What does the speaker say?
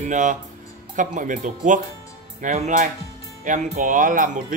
Khắp mọi miền Tổ quốc. Ngày hôm nay em có làm một video.